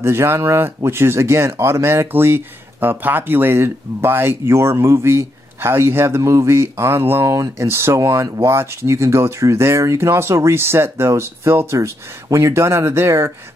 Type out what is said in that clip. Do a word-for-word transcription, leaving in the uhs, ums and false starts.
The genre, which is again automatically uh, populated by your movie, how you have the movie on loan, and so on, watched, and you can go through there. You can also reset those filters. When you're done out of there,